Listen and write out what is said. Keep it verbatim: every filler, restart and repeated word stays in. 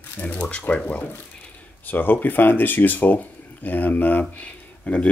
And it works quite well. So I hope you find this useful, and uh, I'm gonna do